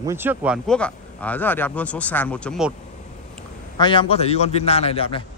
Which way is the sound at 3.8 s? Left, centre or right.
Centre.